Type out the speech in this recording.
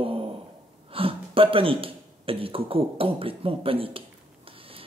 Pas de panique, a dit Coco complètement paniqué.